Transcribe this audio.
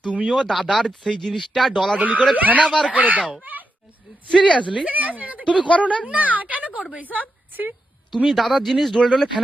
তুমিও দাদার সেই জিনিসটা ডলাডলি করে ফেনা বার করে দাও। সিরিয়াসলি তুমি করো না? না, কেন করবে সব? তুমি দাদার জিনিস ডলে ডলে ফেনা।